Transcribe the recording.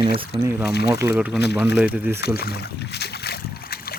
వేసుకొని ఇలా మూటలు కట్టుకొని బండ్లు అయితే తీసుకెళ్తున్నారు.